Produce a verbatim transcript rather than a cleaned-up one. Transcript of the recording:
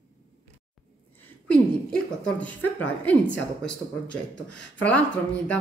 Quindi il quattordici febbraio è iniziato questo progetto. Fra l'altro mi dà